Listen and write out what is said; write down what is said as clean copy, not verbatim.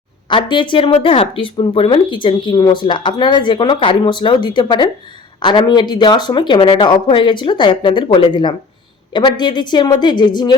আর দিয়েছি এর মধ্যে হাফ টিস্পুন পরিমাণ কিচেন কিং মশলা। আপনারা যে কোনো কারি মশলাও দিতে পারেন। আর আমি এটি দেওয়ার সময় ক্যামেরাটা অফ হয়ে গেছিলো, তাই আপনাদের বলে দিলাম। এবার দিয়ে দিচ্ছি এর মধ্যে যে ঝিঙে।